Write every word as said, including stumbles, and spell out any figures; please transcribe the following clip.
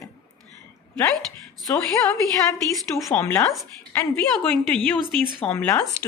Right? So here we have these two formulas and we are going to use these formulas to